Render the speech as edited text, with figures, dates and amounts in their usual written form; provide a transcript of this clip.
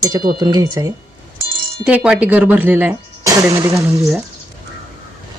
याच्यात ओतून घ्यायचं आहे. इथे एक वाटी गर भरलेला आहे, कढईमध्ये घालून घेऊया.